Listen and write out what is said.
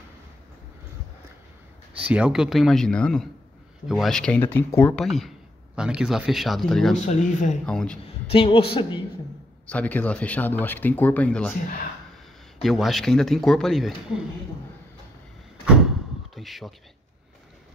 Se é o que eu tô imaginando, eu acho que ainda tem corpo aí. Lá naqueles lá fechado, tá ligado? Tem osso ali, velho. Aonde? Tem osso ali, velho. Sabe aqueles lá fechado? Eu acho que tem corpo ainda lá. Será? Eu acho que ainda tem corpo ali, velho. Tô com medo, mano. Tô em choque, velho.